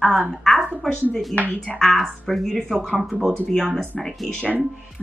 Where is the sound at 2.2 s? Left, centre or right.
Centre.